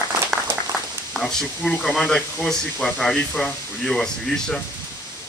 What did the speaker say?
Nakushukuru kamanda kikosi kwa taarifa uliyowasilisha.